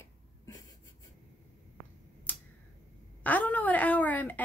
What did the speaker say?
I don't know what hour I'm